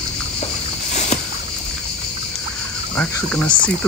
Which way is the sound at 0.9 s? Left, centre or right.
Left.